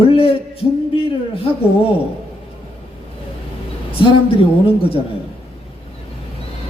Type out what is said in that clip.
원래 준비를 하고 사람들이 오는 거잖아요.